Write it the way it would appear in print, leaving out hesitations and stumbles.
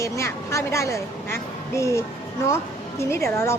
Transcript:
มเนี่ยพลาดไม่ได้เลยนะ ดีเนาะทีนี้เดี๋ยวเราลอง